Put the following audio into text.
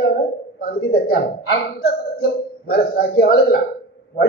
പകുതി തെറ്റാണ്. അർദ്ധസത്യം മനസ്സിലാക്കിയ ആളുകളാണ്.